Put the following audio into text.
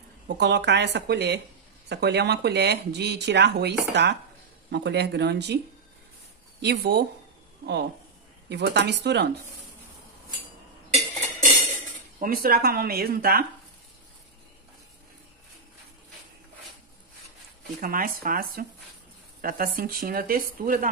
Vou colocar essa colher. Essa colher é uma colher de tirar arroz, tá? Uma colher grande. E vou, ó, e vou tá misturando. Vou misturar com a mão mesmo, tá? Fica mais fácil pra tá sentindo a textura da